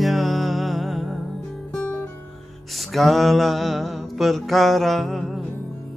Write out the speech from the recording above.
Segala perkara.